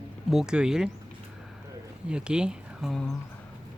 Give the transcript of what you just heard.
목요일 여기.